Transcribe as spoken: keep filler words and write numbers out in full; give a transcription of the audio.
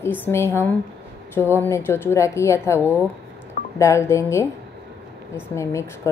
इसमें हम जो हमने जो चूरा किया था वो डाल देंगे, इसमें मिक्स कर।